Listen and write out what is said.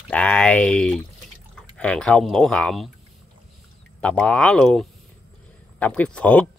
Đây, hàng không mẫu hạm tà bá luôn, đâm cái phực.